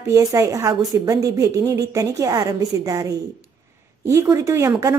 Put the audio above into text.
PSI ಹಾಗೂ ಸಿಬ್ಬಂದಿ ಭೇಟಿ ನೀಡಿ ತನಿಖೆ ಆರಂಭಿಸಿದ್ದಾರೆ. ಈ ಕುರಿತು ಯಮಕನ.